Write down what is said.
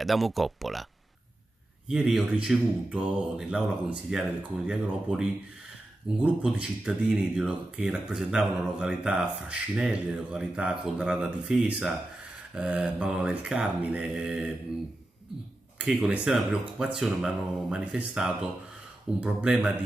Adamo Coppola. Ieri ho ricevuto nell'aula consiliare del Comune di Agropoli un gruppo di cittadini che rappresentavano località Frascinelle, località Contrada Difesa, Madonna del Carmine, che con estrema preoccupazione mi hanno manifestato un problema di